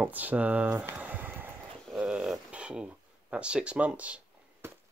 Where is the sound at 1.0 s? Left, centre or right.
Right.